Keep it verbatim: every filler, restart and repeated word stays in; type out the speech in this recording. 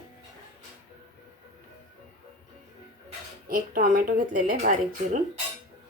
एक टोमॅटो घेतलेले बारीक चिरून.